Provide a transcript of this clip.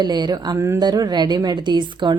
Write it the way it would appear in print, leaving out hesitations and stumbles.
లేరు. అందరూ రెడీమేడ్ తీసుకోవడం.